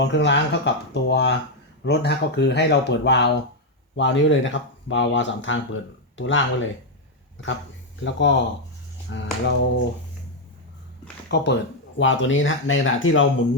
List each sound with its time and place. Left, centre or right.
0.0 s speech: left
8.0 s speech: left
11.3 s speech: left